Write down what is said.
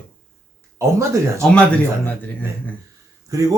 엄마들이 하죠. 엄마들이. 네. 네. 그리고.